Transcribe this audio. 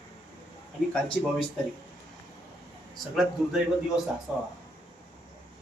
आणि कालची 22 तारीख सगळ्यात दुर्दैव दिवस असावा.